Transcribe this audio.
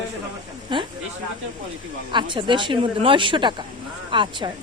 হ্যাঁ, আচ্ছা, দেশির মধ্যে 900 টাকা। আচ্ছা।